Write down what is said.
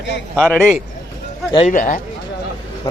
Ready. ఇవే.